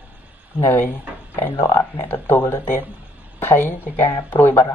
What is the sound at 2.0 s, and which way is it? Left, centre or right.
A woman's voice, left.